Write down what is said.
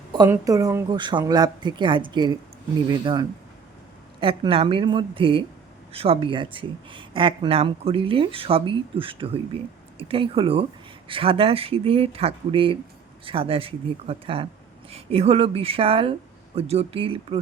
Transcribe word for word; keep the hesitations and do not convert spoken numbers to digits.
অন্তরঙ্গ সংলাপ থেকে আজকের নিবেদন। এক নামের মধ্যে সবই আছে, এক নাম করিলে সবই তুষ্ট হইবে। এটাই হলো সাদাসিধে ঠাকুরের সাদাসিধে কথা। এ হলো বিশাল ও জটিল।